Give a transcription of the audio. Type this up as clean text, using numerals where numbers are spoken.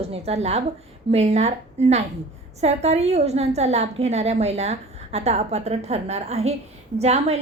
योजनेचा लाभ मिळणार नाही. सरकारी योजनांचा लाभ घेणाऱ्या महिला आता अपात्र ठरणार आहे. ज्या महिला